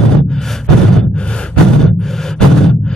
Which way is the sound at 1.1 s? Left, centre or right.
Centre.